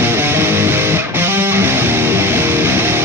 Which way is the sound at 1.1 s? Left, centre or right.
Right.